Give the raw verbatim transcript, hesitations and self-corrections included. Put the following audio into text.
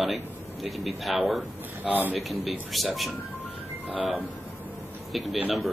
Money, it can be power, um, it can be perception, um, it can be a number.